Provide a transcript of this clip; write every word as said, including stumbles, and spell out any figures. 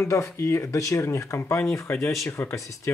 И дочерних компаний, входящих в экосистему.